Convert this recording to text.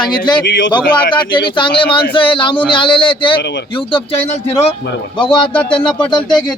सांगितले. तुम्ही व्यवस्थित सांगा, बघू आता, ते बी चांगले माणसं आहे, लांबून आलेले आहे ते. YouTube channel through. बघू आता, त्यांना पटल ते.